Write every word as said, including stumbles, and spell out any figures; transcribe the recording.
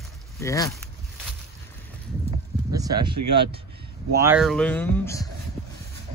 Yeah. This actually got wire looms.